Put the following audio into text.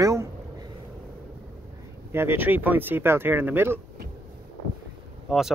Room. You have your 3-point seatbelt here in the middle. Also